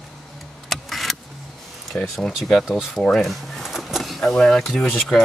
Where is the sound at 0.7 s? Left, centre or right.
Centre.